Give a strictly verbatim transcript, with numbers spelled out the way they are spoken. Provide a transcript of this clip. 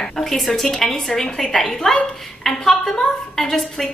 Okay, so take any serving plate that you'd like and pop them off and just plate.